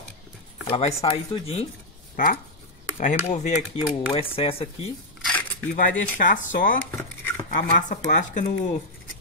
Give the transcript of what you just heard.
Ela vai sair tudinho, tá? Vai remover aqui o excesso aqui e vai deixar só a massa plástica no.